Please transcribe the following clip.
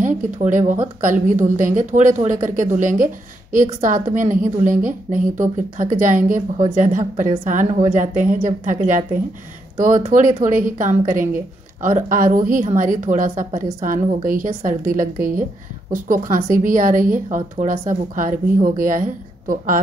हैं कि थोड़े बहुत कल भी धुल देंगे, थोड़े थोड़े करके धुलेंगे, एक साथ में नहीं धुलेंगे, नहीं तो फिर थक जाएंगे, बहुत ज़्यादा परेशान हो जाते हैं जब थक जाते हैं, तो थोड़े थोड़े ही काम करेंगे। और आरोही हमारी थोड़ा सा परेशान हो गई है, सर्दी लग गई है, उसको खांसी भी आ रही है और थोड़ा सा बुखार भी हो गया है। तो।